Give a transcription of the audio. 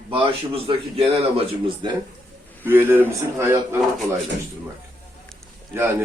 Bağışımızdaki genel amacımız ne? Üyelerimizin hayatlarını kolaylaştırmak. Yani